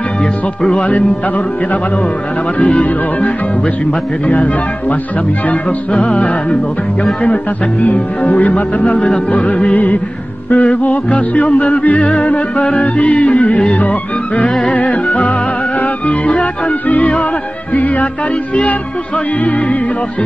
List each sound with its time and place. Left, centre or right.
0.2 s music: centre
0.7 s music: left
2.6 s music: left
4.3 s speech: left
5.5 s music: left
7.8 s music: left
17.7 s speech: left
18.5 s music: left
19.4 s speech: left